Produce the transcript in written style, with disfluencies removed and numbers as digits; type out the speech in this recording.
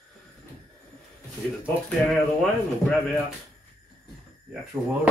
So get the box down out of the way and we'll grab out the actual welder.